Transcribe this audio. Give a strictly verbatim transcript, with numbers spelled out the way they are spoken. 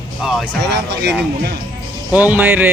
Oo, isang araw Kailangan kainin lang. mo na. Kung may.